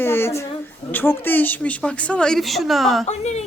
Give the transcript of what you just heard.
Çok değişmiş. Baksana Elif şuna. Anne.